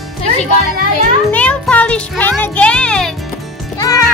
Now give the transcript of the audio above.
So she got a nail polish pen again.